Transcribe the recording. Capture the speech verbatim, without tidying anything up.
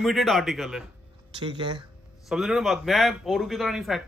Limited article है, ठीक है, समझ रहे हो ना बात। मैं औरों की तरह नहीं फेंकता।